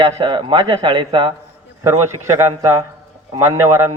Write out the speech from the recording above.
माझ्या शाळेचा, सर्व शिक्षकांचा, मान्यवरांनी.